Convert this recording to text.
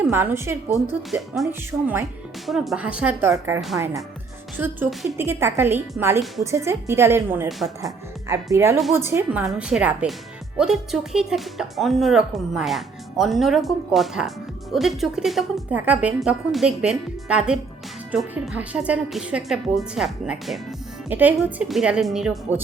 মানুষের বন্ধুত্বে অনেক সময় কোনো ভাষার দরকার হয় না, শুধু চোখের দিকে তাকালেই মালিক বুঝে যায় বিড়ালের মনের কথা, আর বিড়ালও বোঝে মানুষের আবেগ। ওদের চোখেই থাকে একটা অন্যরকম মায়া, অন্যরকম কথা। ওদের চোখেতে তখন তাকাবেন, তখন দেখবেন তাদের চোখের ভাষা যেন কিছু একটা বলছে আপনাকে। এটাই হচ্ছে বিড়ালের নীরব।